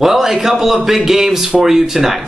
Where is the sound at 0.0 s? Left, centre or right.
Centre.